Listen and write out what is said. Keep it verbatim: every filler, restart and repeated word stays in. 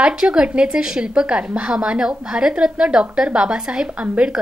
राज्यघटनेचे शिल्पकार महामानव भारतरत्न डॉक्टर बाबासाहेब आंबेडकर.